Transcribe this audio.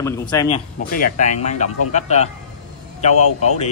Mình cùng xem nha, một cái gạt tàn mang đậm phong cách châu Âu cổ điển.